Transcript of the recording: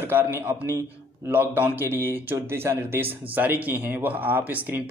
सरकार ने अपनी लॉकडाउन के लिए जो दिशा निर्देश जारी किए हैं वह आप स्क्रीन।